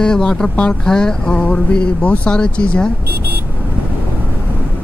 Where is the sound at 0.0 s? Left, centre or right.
Centre.